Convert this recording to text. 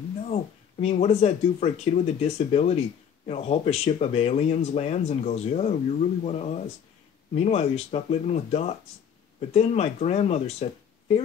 No. I mean, what does that do for a kid with a disability? You know, hope a ship of aliens lands and goes, yeah, you're really one of us. Meanwhile, you're stuck living with dots. But then my grandmother said,